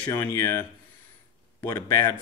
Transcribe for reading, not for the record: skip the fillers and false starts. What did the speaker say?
Showing you what a bad